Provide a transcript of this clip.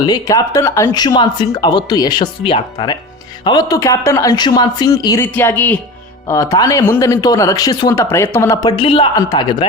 Captain Anshuman Singh ಅವತ್ತು ಯಶಸ್ವಿ ಆಗ್ತಾರೆ. ಅವತ್ತು ಕ್ಯಾಪ್ಟನ್ ಅಂಶುಮಾನ್ ಸಿಂಗ್ ಈ ರೀತಿಯಾಗಿ ತಾನೇ ಮುಂದೆ ನಿಂತವನ್ನ ರಕ್ಷಿಸುವಂತ ಪ್ರಯತ್ನವನ್ನ ಪಡ್ಲಿಲ್ಲ ಅಂತಾಗಿದ್ರೆ.